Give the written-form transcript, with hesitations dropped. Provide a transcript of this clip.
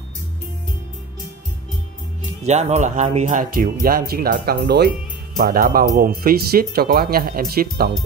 Giá nó là 22 triệu, giá em Chiến đã cân đối và đã bao gồm phí ship cho các bác nhé. Em ship tận.